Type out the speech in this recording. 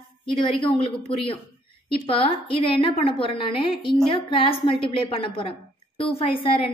இது வரைக்கும் உங்களுக்கு புரியும். இப்போ இதை என்ன பண்ண போகிறேன் நான்? இங்கே கிராஸ் மல்டிப்ளை பண்ண போகிறேன். 2 5 சார்.